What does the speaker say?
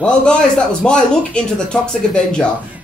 Well guys, that was my look into the Toxic Avenger.